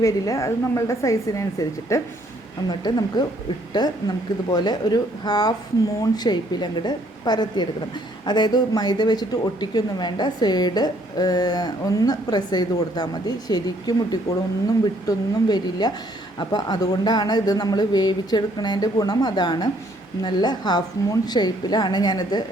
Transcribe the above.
വരില്ല. അത് നമ്മളുടെ സൈസിനനുസരിച്ചിട്ട്. എന്നിട്ട് നമുക്ക് ഇട്ട് നമുക്കിതുപോലെ ഒരു ഹാഫ് മൂൺ ഷേപ്പിൽ അങ്ങോട്ട് പരത്തിയെടുക്കണം. അതായത് മൈദ വെച്ചിട്ട് ഒട്ടിക്കൊന്നും വേണ്ട, സൈഡ് ഒന്ന് പ്രസ് ചെയ്ത് കൊടുത്താൽ മതി. ശരിക്കും ഒട്ടിക്കോളും, ഒന്നും വിട്ടൊന്നും വരില്ല. അപ്പോൾ അതുകൊണ്ടാണ് ഇത് നമ്മൾ വേവിച്ചെടുക്കണതിന്റെ ഗുണം അതാണ്. നല്ല ഹാഫ് മൂൺ ഷേപ്പിലാണ് ഞാനിത്.